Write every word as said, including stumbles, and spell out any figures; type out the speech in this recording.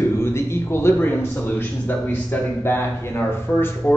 The equilibrium solutions that we studied back in our first order.